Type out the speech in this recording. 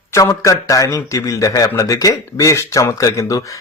চমৎকার dining table দেখায় আপনাদেরকে, বেশ চমৎকার কিন্তু।